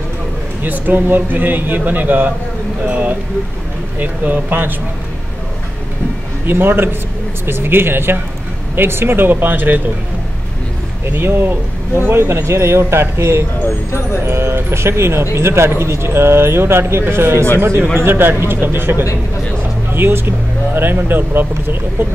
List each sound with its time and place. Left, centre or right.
0.6 s a man's voice: right
6.4 s speech: right
11.1 s speech: right
12.1 s speech: right
17.9 s speech: right